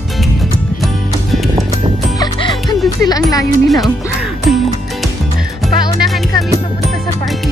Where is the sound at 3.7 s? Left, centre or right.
Centre.